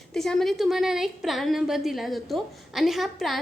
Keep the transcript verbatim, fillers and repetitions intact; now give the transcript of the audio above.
त्याच्यामध्ये तुम्हाला ना एक प्राण नंबर दिला जातो आणि हा प्राण.